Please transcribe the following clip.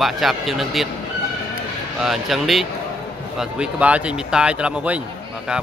បាក់ចាប់ជាងនឹងទៀត។ បាទ អញ្ចឹងនេះ បាទ សវីក្បាលចេញពីតាយត្រឡប់មកវិញ។ បាទ ការ